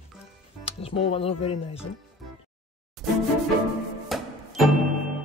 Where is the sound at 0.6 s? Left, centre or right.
Centre.